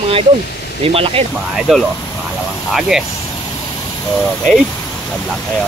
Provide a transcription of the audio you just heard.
Mga idol, may malaki. Mga idol, oh. Pangalawang hagis. Okay. Ang laki, oh.